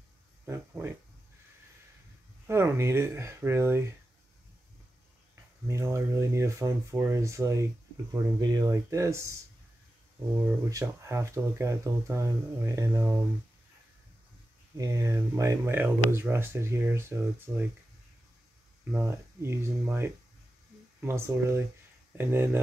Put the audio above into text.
At that point, I don't need it really. I mean, all I really need a phone for is like recording video like this, or which I don't have to look at it the whole time. And my elbow's rusted here, so it's like not using my muscle really. And then.